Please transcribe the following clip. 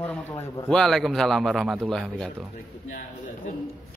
Warahmatullahi wabarakatuh. Waalaikumsalam warahmatullahi wabarakatuh. Berikutnya.